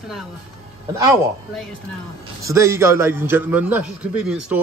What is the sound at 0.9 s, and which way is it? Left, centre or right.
A man's voice, centre.